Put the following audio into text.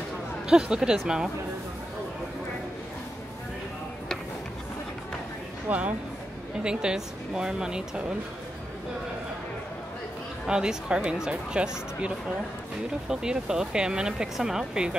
Look at his mouth. Wow. I think there's more money toad. Oh, these carvings are just beautiful. Beautiful, beautiful. Okay, I'm going to pick some out for you guys.